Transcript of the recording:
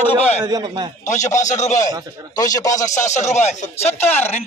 रुपये, 265 रुपये, 265, 66 रुपये, 70.